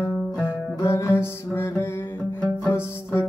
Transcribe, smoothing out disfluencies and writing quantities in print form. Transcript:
Ben esmeri fıstık.